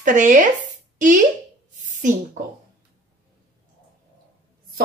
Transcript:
3 e 5.